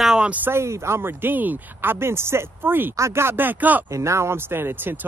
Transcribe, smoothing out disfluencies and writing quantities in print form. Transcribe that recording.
Now I'm saved, I'm redeemed, I've been set free. I got back up, and now I'm standing 10 toes.